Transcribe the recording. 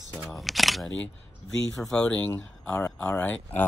So, ready? V for voting. All right. All right.